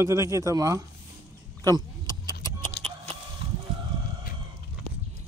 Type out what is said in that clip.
Ito nakita mo? Come.